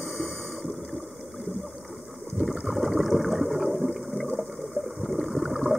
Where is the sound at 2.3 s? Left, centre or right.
Centre.